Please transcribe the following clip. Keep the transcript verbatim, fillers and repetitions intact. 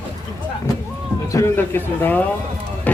네, 촬영 닫겠습니다.